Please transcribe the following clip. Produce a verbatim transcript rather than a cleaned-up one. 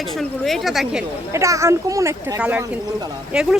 কালেকশনগুলো। এটা দেখেন, এটা আনকমন একটা কালার কিন্তু। এগুলো।